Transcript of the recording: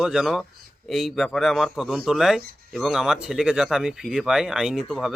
যেন এই ব্যাপারে আমার তদন্ত নেয় এবং আমার ছেলেকে যাতে আমি ফিরে পাই আইনিতভাবে।